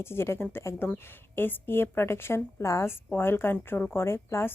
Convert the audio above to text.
যেটা কিন্তু একদম SPF protection plus oil control করে, প্লাস।